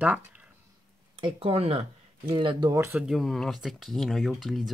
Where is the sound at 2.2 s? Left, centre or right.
Right.